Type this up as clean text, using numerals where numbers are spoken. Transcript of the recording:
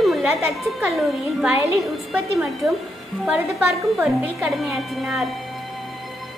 உள்ள தச்சுக் கல்லூரியில் வயலின் உற்பத்தி மற்றும் பழுதுபார்க்கும் பொறுப்பில் கடமையாற்றினார்.